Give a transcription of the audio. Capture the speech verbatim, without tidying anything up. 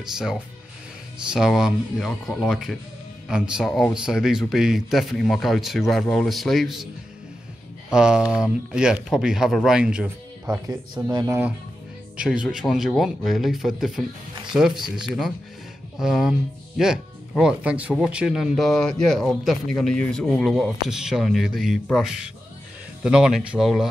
Itself. So um, yeah, I quite like it. And so I would say these would be definitely my go-to rad roller sleeves. Um, yeah, probably have a range of packets and then uh, choose which ones you want really for different surfaces, you know. Um, yeah, all right, thanks for watching, and uh, yeah, I'm definitely gonna use all of what I've just shown you, the brush, the nine inch roller.